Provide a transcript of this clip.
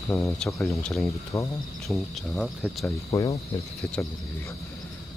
젓갈용 지렁이부터 중자, 대자 있고요. 이렇게 대자입니다. 여기가.